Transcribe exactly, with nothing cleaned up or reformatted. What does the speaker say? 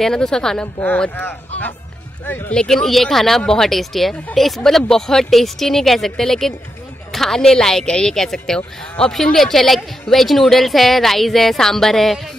है ना, तो उसका खाना बहुत, लेकिन ये खाना बहुत टेस्टी है। टेस्ट मतलब बहुत टेस्टी नहीं कह सकते, लेकिन खाने लायक है ये कह सकते हो। ऑप्शन भी अच्छे है, like veg noodles है, राइस है, सांभर है।